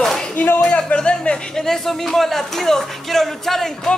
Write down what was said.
Y no voy a perderme en esos mismos latidos. Quiero luchar en contra.